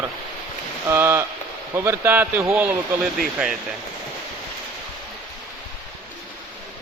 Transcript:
Повертати голову, коли дихаєте.